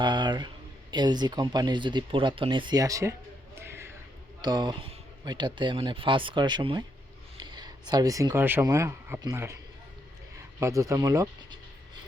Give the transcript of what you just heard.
আর LG কোম্পানির যদি পুরাতন এসি আসে, তো ওইটাতে মানে ফার্স্ট করার সময়, সার্ভিসিং করার সময় আপনার বাধ্যতামূলক।